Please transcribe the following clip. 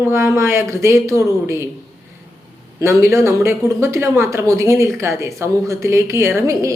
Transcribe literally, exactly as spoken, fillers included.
ഹൃദയത്തോടുകൂടിയും നമ്മിലോ നമ്മുടെ കുടുംബത്തിലോ മാത്രം ഒതുങ്ങി നിൽക്കാതെ സമൂഹത്തിലേക്ക് ഇറങ്ങി.